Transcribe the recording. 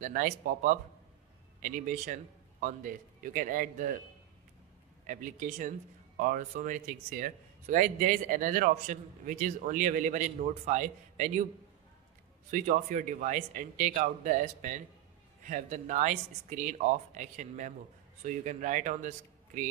The nice pop-up animation on this. You can add the applications or so many things here. So guys, there is another option which is only available in Note 5. When you switch off your device and take out the S Pen, have the nice screen of Action Memo. So you can write on the screen.